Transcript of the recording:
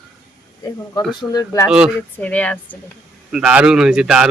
দেখুন কত সুন্দর গ্লাস থেকে ছেড়ে আসছে, দেখুন। দারুণ হয়েছে, দারুণ।